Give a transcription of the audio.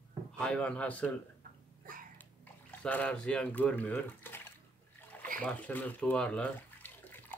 Hayvan hasıl zarar ziyan görmüyor. Bahçemiz duvarlı.